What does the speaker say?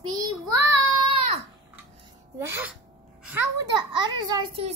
How would the others are too?